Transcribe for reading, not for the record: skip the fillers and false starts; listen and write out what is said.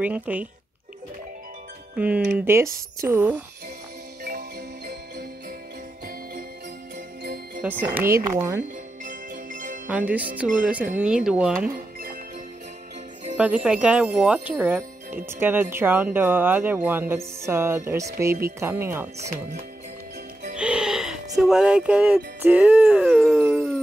Wrinkly. This too doesn't need one. And this too doesn't need one. But if I gotta water it, it's gonna drown the other one that's there's baby coming out soon. So what I gonna do?